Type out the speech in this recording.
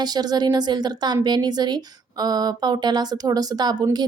Masher जरी नसेल तर तांब्यानी जरी पावट्याला असं थोडंसं दाबून घेतलं.